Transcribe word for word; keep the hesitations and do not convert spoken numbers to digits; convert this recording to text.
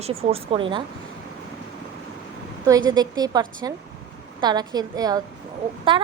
বেশি ফোর্স করি না। তো এই যে দেখতেই পাচ্ছেন তারা খেলতে, তারা।